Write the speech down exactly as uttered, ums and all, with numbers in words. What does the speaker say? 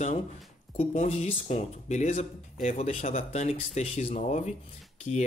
São cupons de desconto, beleza? É, vou deixar da Tanix T X nove, que